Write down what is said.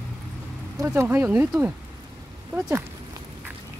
トラちゃんおはよう。濡れとうやん。トラちゃん。